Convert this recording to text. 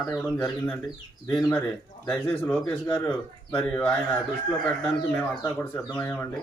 ఇవ్వడం జరిగిందండి. దీన్ని మరి దయచేసి లోకేష్ గారు మరి ఆయన దృష్టిలో పెట్టడానికి మేమంతా కూడా సిద్ధమయ్యామండి.